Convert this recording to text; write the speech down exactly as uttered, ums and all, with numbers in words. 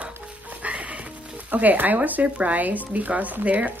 Okay, I was surprised because there